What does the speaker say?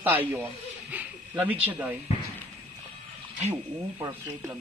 Tayo. Lamig siya, day. Ay, oo, perfect. Lamig.